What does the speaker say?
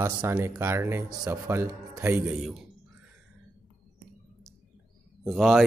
આશાને કારણે સફળ થઈ ગયું.